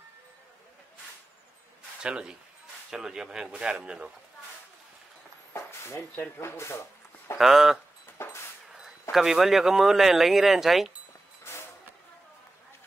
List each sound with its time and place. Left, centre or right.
2.0 s speech: centre
5.5 s a sound: left
6.1 s speech: left
6.4 s speech: left
7.3 s speech: centre
8.2 s vehicle: left
9.1 s speech: centre
11.5 s vehicle: left